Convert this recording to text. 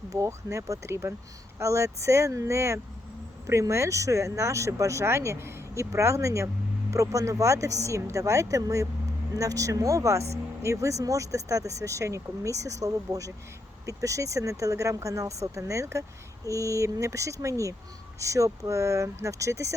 Бог не потрібен. Але це не применшує наше бажання і прагнення пропонувати всім. Давайте ми навчимо вас, і ви зможете стати священником місії Слово Боже. Підпишіться на телеграм-канал Салтаненка і напишіть мені, щоб навчитися.